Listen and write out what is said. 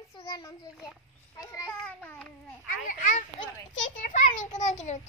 സുഖമാണോ ചോദിച്ചാ? ചേച്ചിയുടെ ഫോൺ എനിക്ക് നോക്കി.